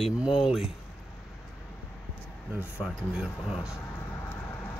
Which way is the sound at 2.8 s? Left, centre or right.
Centre.